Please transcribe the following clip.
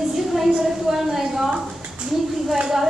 Niezwykle intelektualnego, wnikliwego, ale